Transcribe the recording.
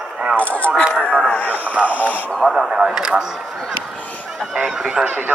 お心当たりのあるお客様、本部までお願いします。繰り返し。